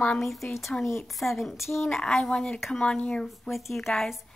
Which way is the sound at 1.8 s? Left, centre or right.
Centre.